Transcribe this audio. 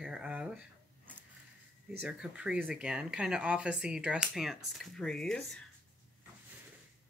Pair of these are capris again, kind of officey dress pants capris.